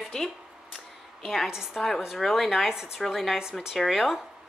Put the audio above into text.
And I just thought it was really nice. It's really nice material.